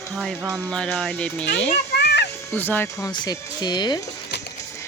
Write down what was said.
Hayvanlar alemi, uzay konsepti.